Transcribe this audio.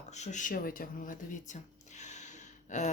Що ще витягнула, дивіться.